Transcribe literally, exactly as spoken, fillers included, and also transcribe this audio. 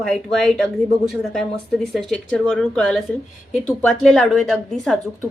White white अगदी बघू शकता काय मस्त दिसतं, टेक्स्चरवरून कळालं असेल. हे तुपातले लाडू आहेत, अगदी साजूक तूप.